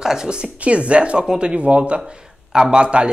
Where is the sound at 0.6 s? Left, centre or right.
Right.